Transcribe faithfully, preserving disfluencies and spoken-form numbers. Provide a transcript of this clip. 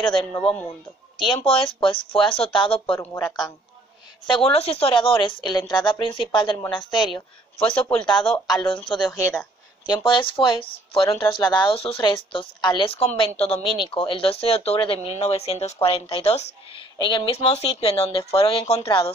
Del Nuevo Mundo. Tiempo después fue azotado por un huracán. Según los historiadores, en la entrada principal del monasterio fue sepultado Alonso de Ojeda. Tiempo después fueron trasladados sus restos al ex convento dominico el doce de octubre de mil novecientos cuarenta y dos, en el mismo sitio en donde fueron encontrados.